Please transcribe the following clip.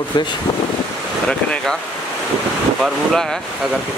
Fish रखने का formula है। अगर किसी।